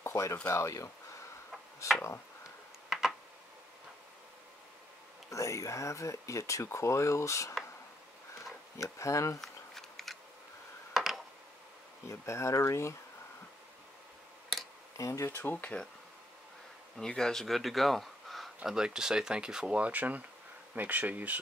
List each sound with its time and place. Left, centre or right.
0.0 s a sound: left
0.5 s speech: left
2.9 s tick: centre
5.3 s speech: left
8.7 s speech: left
9.4 s a sound: centre
12.1 s speech: left
15.0 s speech: left
15.4 s speech: left
16.9 s speech: centre
18.7 s speech: centre